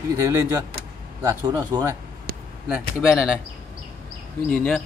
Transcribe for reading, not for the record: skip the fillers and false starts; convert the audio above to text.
Quý vị thấy lên chưa? Gạt xuống là xuống này. Này, cái ben này này. Quý vị nhìn nhé.